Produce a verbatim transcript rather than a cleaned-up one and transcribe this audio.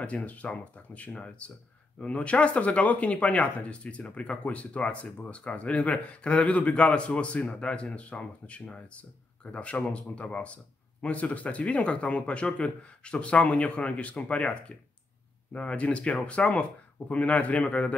Один из псалмов так начинается. Но часто в заголовке непонятно действительно, при какой ситуации было сказано. Или, например, когда Давид убегал от своего сына, да, один из псалмов начинается, когда Авшалом взбунтовался. Мы отсюда, кстати, видим, как Талмуд подчеркивает, что псалмы не в хронологическом порядке. Да, один из первых псалмов упоминает время, когда